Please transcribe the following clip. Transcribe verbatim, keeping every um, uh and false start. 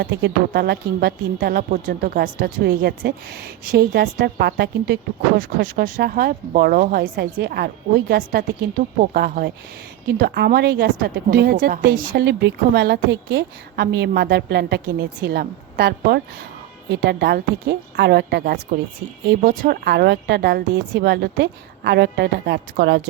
থেকে দোতলা কিংবা তিনতলা পর্যন্ত গাছটা ছুঁয়ে গেছে। সেই গাছটার পাতা কিন্তু একটু খস খসখসা হয়, বড় হয় সাইজে, আর ওই গাছটাতে কিন্তু পোকা হয়। কিন্তু আমার এই গাছটাতে দুই হাজার তেইশ সালে বৃক্ষ মেলা থেকে আমি এই মাদার প্ল্যান্টটা কিনেছিলাম। তারপর এটা ডাল থেকে আরও একটা গাছ করেছি। এই বছর আরও একটা ডাল দিয়েছি বালুতে, আরও একটা গাছ করার জন্য।